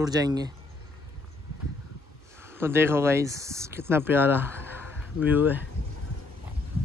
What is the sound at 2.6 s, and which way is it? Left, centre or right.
Speech, centre.